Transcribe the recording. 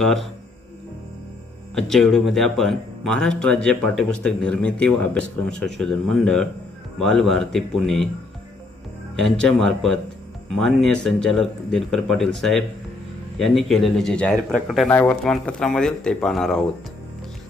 नमस्कार. आजच्या व्हिडिओमध्ये आपण महाराष्ट्र राज्य पाठ्यपुस्तक निर्मिती व अभ्यासक्रम संशोधन मंडळ, बालभारती, पुणे यांच्यामार्फत मान्य संचालक दिनकर पाटील साहेब यांनी केलेले जे जाहीर प्रकटन आहे वर्तमानपत्रामधील, ते पाहणार आहोत.